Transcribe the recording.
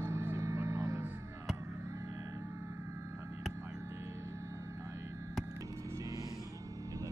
Super fucking office, and have the entire day, entire night. 16, 11.